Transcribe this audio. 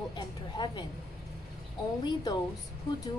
Enter heaven. Only those who do